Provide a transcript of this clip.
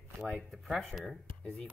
Like the pressure is equal.